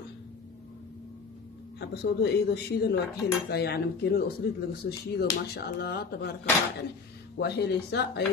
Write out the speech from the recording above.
Xabasowdada iyadoo shiidan waa ka helaysaa, yani makiinada oo saliid laga soo shiido, maasha Allah tabaaraka Allah, waa helaysaa.